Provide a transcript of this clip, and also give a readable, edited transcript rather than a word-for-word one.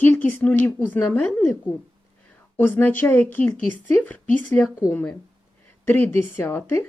Кількість нулів у знаменнику означає кількість цифр після коми. 3 десятих.